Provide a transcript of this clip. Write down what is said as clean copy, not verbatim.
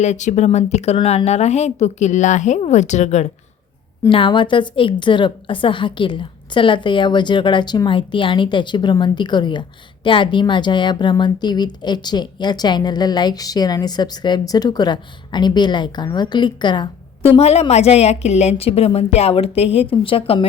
किल्ल्याची भ्रमंती करून आणणार आहे. तो किल्ला आहे वज्रगड. नावातच एक जरब असा हा किल्ला. चला तर या वज्रगडाची माहिती आणि त्याची भ्रमंती करूया. त्याआधी माझ्या या भ्रमंती विथ HA या चॅनलला लाईक, शेअर आणि सबस्क्राईब जरूर करा आणि बेल आयकॉनवर क्लिक करा. तुम्हाला माझ्या या किल्ल्यांची भ्रमंती आवडते हे तुमच्या कमेंट.